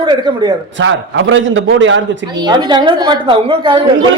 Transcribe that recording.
கூட எடுக்க முடியாது. சார், அப்புறம் எதுக்கு இந்த போர்டு யாருக்கு வச்சிருக்கீங்க? அது எங்களுக்கு மட்டும்தான், உங்களுக்காக.